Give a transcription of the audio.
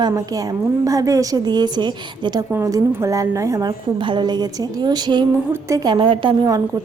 আমাকে এমনভাবে এসে দিয়েছে যেটা কোনোদিন ভোলার নয়। আমার খুব ভালো লেগেছে। যদিও সেই মুহূর্তে ক্যামেরাটা আমি অন।